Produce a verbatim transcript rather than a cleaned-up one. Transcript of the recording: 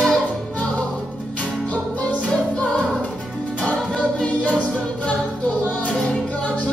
No, come si fa a capire soltanto mare.